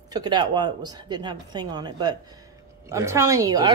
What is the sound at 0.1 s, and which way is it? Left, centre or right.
Speech, centre.